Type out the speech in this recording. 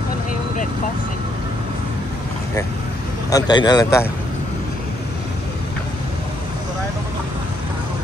Ano yung red bus eh. Okay. Antay na lang tayo.